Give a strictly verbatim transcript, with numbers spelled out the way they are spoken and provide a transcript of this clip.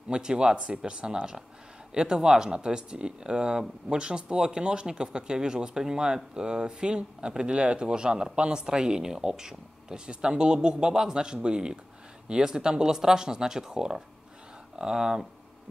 Мотивации персонажа. Это важно. То есть э, большинство киношников, как я вижу, воспринимают э, фильм, определяют его жанр по настроению общему. То есть если там было бух-бабах, значит боевик. Если там было страшно, значит хоррор. Э,